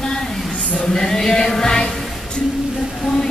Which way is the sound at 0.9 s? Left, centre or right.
Centre.